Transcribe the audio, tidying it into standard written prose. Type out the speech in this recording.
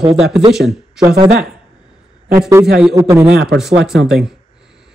Hold that position, just like that. That's basically how you open an app or select something.